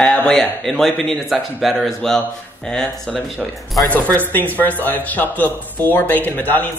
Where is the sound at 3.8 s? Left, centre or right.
Left.